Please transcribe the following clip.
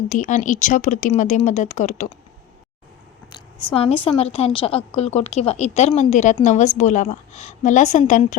आणि इच्छापूर्तीमध्ये मदत करतो. स्वामी समर्थांच्या अक्कलकोट किंवा इतर मंदिरात नवस बोलावा. मला संतान.